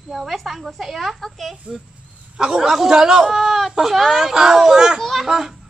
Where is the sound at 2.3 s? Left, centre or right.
Centre.